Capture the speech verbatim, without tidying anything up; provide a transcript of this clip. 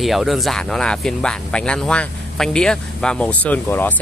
Hiểu đơn giản nó là phiên bản vành lan hoa, phanh đĩa và màu sơn của nó sẽ.